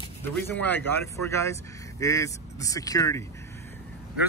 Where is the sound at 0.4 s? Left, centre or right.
Centre.